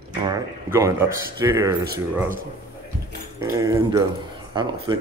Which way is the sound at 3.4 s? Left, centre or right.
Centre.